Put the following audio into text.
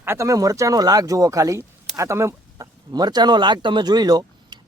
આ તમે મરચાનો લાગ જુઓ ખાલી, આ તમે મરચાનો લાગ તમે જોઈ લો.